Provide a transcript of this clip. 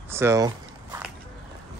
So.